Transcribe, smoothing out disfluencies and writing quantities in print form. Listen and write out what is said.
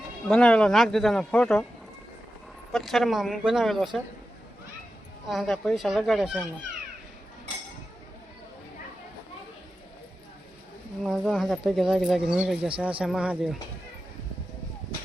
બનાવેલો નાગદાદાનો ફોટો પથ્થરમાં બનાવેલો છે. આ બધા પૈસા લગાડે છે એમાં. એમાં જો બધા પૈકી લાગી લાગી નીકળી જશે. આ છે મહાદેવ.